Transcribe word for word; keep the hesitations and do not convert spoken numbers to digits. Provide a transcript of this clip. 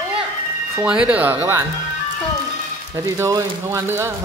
Không ăn hết được hả các bạn? Không. Thế thì thôi, không ăn nữa.